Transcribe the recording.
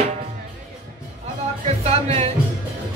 अब आपके सामने।